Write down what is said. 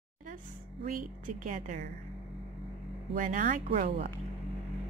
Let us read together. When I grow up.